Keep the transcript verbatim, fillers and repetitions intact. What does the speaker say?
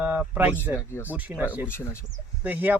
प्राईझर बुरशीनाशक. बुरशीनाशक. तर हे.